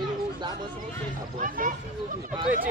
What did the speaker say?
Dá a mansa você. A boa que não sua, viu? Ô, Cleitinho.